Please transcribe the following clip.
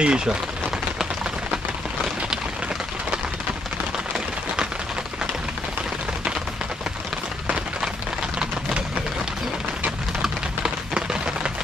Йиша.